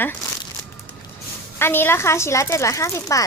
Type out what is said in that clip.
อันนี้ราคาชิ้นละ750 บาท